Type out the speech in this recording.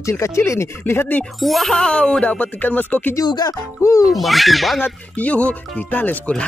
Kecil-kecil ini. Lihat nih. Wow, dapat ikan mas koki juga. Mantul banget. Yuhu, kita let's go.